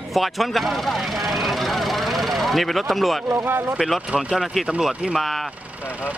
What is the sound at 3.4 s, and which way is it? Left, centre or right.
Speech, right.